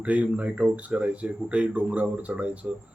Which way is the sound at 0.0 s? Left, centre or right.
Right.